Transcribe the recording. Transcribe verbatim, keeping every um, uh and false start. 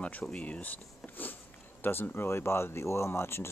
Much what we used. Doesn't really bother the oil much and just